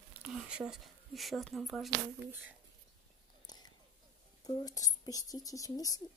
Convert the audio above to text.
Сейчас еще одна важная вещь. Просто спуститесь вниз.